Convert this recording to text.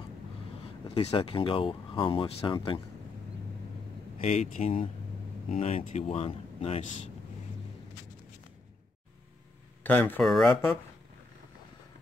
At least I can go home with something. 1891, nice. Time for a wrap-up.